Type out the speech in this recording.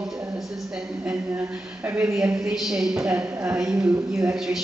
System, and I really appreciate that you actually.